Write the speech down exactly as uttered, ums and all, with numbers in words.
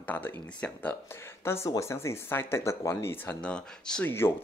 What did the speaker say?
大的影响的。但是我相信 S I T E C 的管理层呢是有。